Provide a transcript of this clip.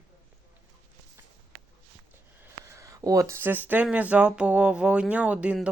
От, в системі залпового вогня 1 до.